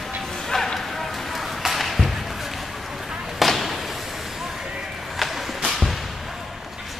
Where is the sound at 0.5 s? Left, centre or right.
Centre.